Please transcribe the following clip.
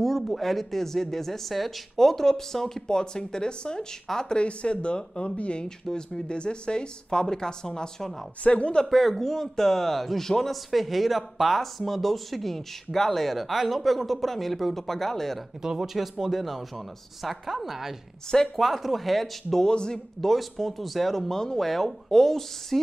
Turbo LTZ 17. Outra opção que pode ser interessante, A3 Sedan Ambiente 2016, fabricação nacional. Segunda pergunta, do Jonas Ferreira Paz mandou o seguinte: galera. Ah, ele não perguntou pra mim, ele perguntou pra galera. Então não vou te responder não, Jonas. Sacanagem. C4 Hatch 12 2.0 manual ou